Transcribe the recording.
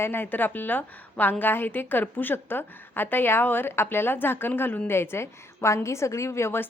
नाहीतर आपल्याला वांगा आहे ते करपू शकतं. आता यावर आपल्याला झाकण घालून द्यायचं आहे. वांगी सगळी व्यवस्थित.